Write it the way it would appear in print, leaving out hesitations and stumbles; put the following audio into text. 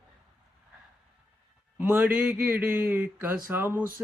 ಮಡಿಗಿಡಿ ಕಸಾಮುಸ.